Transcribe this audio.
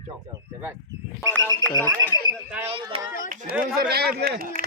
Sir काय घेतलं?